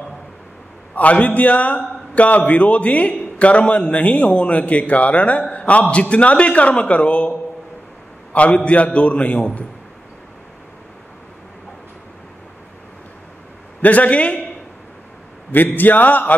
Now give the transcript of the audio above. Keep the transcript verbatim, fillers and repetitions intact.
अविद्या का विरोधी कर्म नहीं होने के कारण आप जितना भी कर्म करो अविद्या दूर नहीं होती। जैसा कि विद्या।